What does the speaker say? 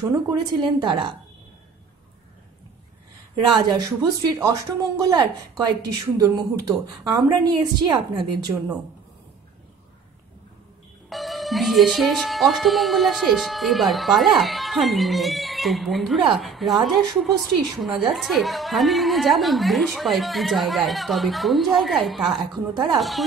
করেছিলেন তারা। রাজা শুভশ্রীর অষ্টমঙ্গলার কয়েকটি সুন্দর মুহূর্ত আমরা নিয়ে এসেছি আপনাদের জন্য। বিয়ে শেষ, অষ্টমঙ্গলা শেষ, এবার পালা হানিমুনের। তো বন্ধুরা, রাজা শুভশ্রী শোনা যাচ্ছে হানিমুনে যাবেন বেশ কয়েকটি জায়গায়, তবে কোন জায়গায় তা এখনো তারা।